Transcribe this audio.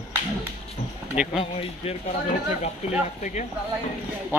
দেখুন। মহিষ বের করা হয়েছে গাবতলী হাট থেকে।